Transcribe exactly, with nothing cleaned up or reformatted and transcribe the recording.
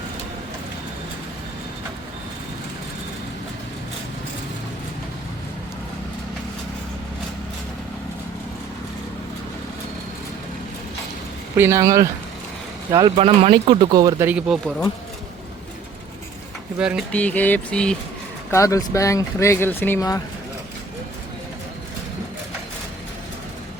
இப்படி நாங்கள் யாழ்ப்பாணம் மணிக்கூட்டு கோபுரத்தடிக்கு போக போகிறோம். இப்போ பாருங்க, D K F C, Cargills bank, Regal cinema.